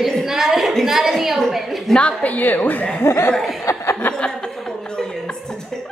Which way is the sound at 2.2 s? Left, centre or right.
Left.